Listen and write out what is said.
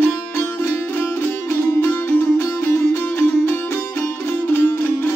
(no speech)